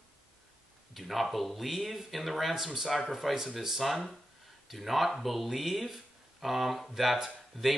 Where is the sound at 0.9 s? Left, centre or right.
Centre.